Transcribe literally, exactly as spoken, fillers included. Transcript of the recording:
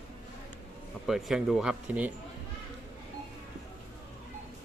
มาเปิดเครื่องดูครับทีนี้